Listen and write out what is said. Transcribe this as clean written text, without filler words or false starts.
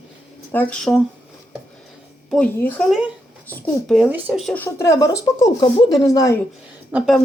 Так що поїхали, скупилися, все, що треба. Розпаковка буде, не знаю, напевно.